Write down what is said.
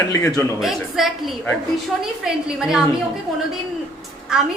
Handling এর জন্য হয়েছে। এক্স্যাক্টলি, ও ভীষণই ফ্রেন্ডলি, মানে আমি ওকে কোনোদিন আমি